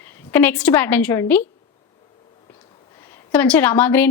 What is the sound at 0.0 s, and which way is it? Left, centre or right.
A woman's voice, centre.